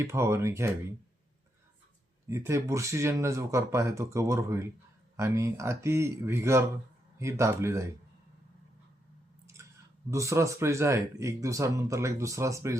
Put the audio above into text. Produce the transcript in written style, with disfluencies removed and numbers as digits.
फवारणी घ्यावी. इथे बुरशीजन्य जो करपा आहे तो कव्हर होईल आणि अति व्हिगर ही दाबले जाईल. दुसरा स्प्रे जो आहे, एक दिवसानंतर एक दुसरा स्प्रे.